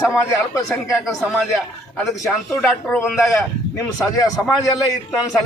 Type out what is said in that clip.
ಸಮಾಜ ಅಲ್ಪಸಂಖ್ಯಾತ ಸಮಾಜ. ಅದಕ್ಕೆ ಶಾಂತು ಡಾಕ್ಟ್ರು ಬಂದಾಗ ನಿಮ್ಮ ಸಮಾಜ ಎಲ್ಲ ಇತ್ತು ನನ್ನ.